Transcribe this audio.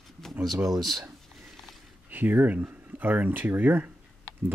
As well as here in our interior.